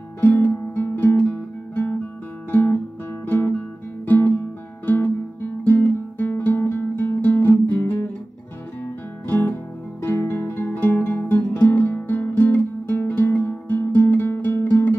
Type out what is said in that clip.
(no speech)